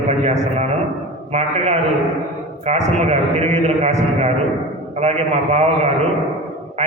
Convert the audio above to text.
పనిచేస్తున్నాను. మా అక్కగారు కాసమ్మ గారు, తిరువీధుల కాసమ్మ గారు, అలాగే మా బావగారు.